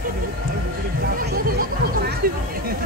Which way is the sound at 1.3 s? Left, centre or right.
Right.